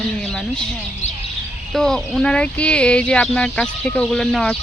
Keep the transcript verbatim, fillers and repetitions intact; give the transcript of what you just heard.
মেয়ে মানুষ। হ্যাঁ। তো ওনারা কি এই যে আপনার কাছ থেকে ওগুলো নেওয়ার